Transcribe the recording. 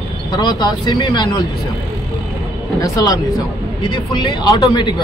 తర్వాత semi manual చూసాం, SLR చూసాం. ఇది ఫుల్లీ ఆటోమేటిక్.